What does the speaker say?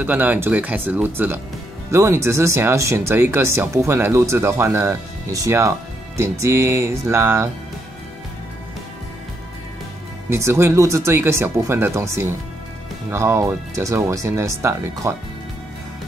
这个呢，你就可以开始录制了。如果你只是想要选择一个小部分来录制的话呢，你需要点击拉，你只会录制这一个小部分的东西。然后假设我现在 start record。